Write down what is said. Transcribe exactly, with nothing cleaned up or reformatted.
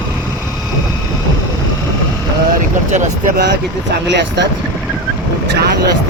तर इकडचे रस्ते बघा किती चांगले असतात, खूप छान रस्ते.